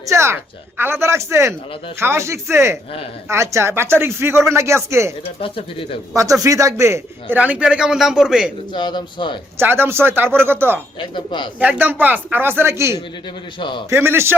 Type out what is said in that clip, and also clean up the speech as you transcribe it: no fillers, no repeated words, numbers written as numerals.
আচ্ছা, আলাদা রাখছেন, খাওয়া শিখছে। হ্যাঁ। আচ্ছা, বাচ্চাটি ফ্রি করবেন নাকি আজকে? এটা বাচ্চা ফ্রি থাকবে। বাচ্চা ফ্রি থাকবে। এই রানিং পেয়ারে কেমন দাম পড়বে? চা দাম 6। চা দাম 6, তারপরে কত? একদম 5। একদম 5। আর আছে নাকি? ফ্যামিলি টেমিলি সহ। ফ্যামিলির।